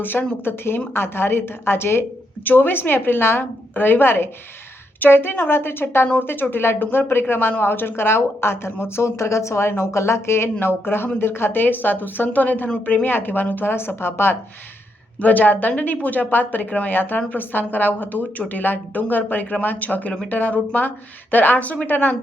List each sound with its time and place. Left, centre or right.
0.0 s a woman's voice: left
15.2 s a woman's voice: left